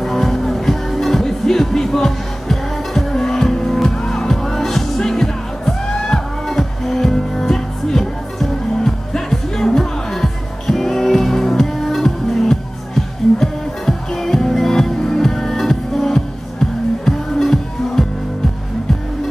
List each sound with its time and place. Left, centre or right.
0.0 s music: centre